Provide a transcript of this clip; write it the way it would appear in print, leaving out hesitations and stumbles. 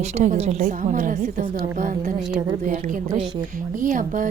ಇಷ್ಟ ಆಗಿದ್ರೆ ಲೈಕ್ ಮಾಡಿ, ಸಾಮರಸ್ಯದ ಒಂದು ಹಬ್ಬ ಅಂತಲೇ ಹೇಳ್ಬೋದು. ಯಾಕೆಂದರೆ ಈ ಹಬ್ಬ.